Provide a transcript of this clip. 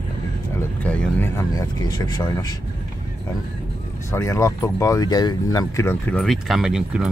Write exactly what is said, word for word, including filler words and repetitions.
Előbb kell jönni, nem jöhet később sajnos. Nem. Szóval ilyen lattokba ugye nem külön-külön, ritkán megyünk külön.